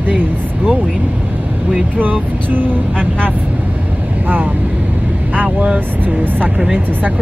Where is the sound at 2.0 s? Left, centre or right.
Right.